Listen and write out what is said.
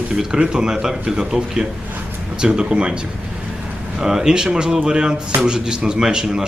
Відкрито на етапі підготовки цих документів. Інший можливий варіант — це вже дійсно зменшення нашої.